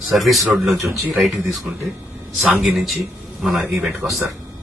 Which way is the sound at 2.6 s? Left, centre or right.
Centre.